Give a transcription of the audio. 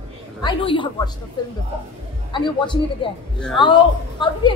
I know you have watched the film before and you're watching it again. Yeah. How did you